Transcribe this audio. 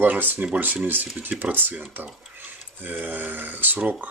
Влажности не более 75%. Срок.